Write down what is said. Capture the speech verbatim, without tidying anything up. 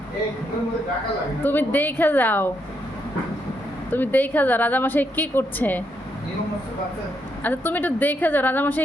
তুমি দেখে যাও, তুমি দেখে যাও রাজামশাই কি করছে। আচ্ছা, তুমি একটু দেখে যাও রাজামশাই।